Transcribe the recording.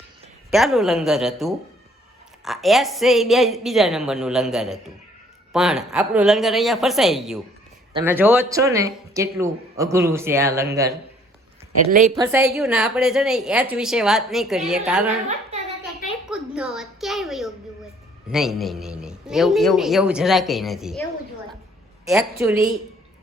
પહેલું લંગર હતું. આ એસ છે એ બીજા નંબરનું લંગર હતું, પણ આપણું લંગર અહીંયા ફસાઈ ગયું. તમે જોવો જ છો ને કેટલું અઘરું છે આ લંગર, એટલે એ ફસાઈ ગયું ને. આપણે છે ને એચ વિશે વાત નહીં કરીએ, કારણ ટક્યું જ ન હોત, ક્યાંય વયો ગયું હોત. નહીં નહીં નહીં નહીં, એવું જરા કંઈ નથી. એવું જ હોય. એકચ્યુઅલી.